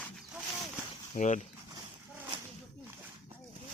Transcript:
Red.